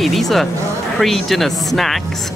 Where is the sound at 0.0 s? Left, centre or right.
Centre.